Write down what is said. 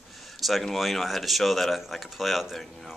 Second of all, I had to show that I could play out there.